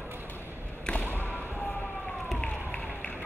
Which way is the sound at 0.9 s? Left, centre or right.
Left.